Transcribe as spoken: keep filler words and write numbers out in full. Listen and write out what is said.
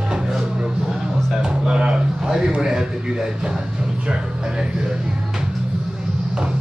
That was real cool. I almost have it. But, uh, I didn't wanna have to do that, John. Let me check it. And I ended up.